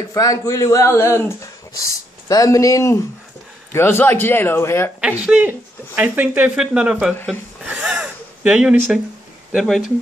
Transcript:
Frank really well and feminine girls like yellow hair. Actually, I think they fit none of us, but they're unisex that way too.